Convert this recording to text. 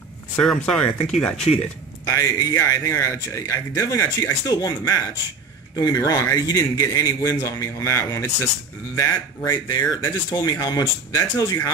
Sir, I'm sorry, I think you got cheated. I think I definitely got cheated. I still won the match. Don't get me wrong. He didn't get any wins on me on that one. It's just that right there, that just told me how much, that tells you how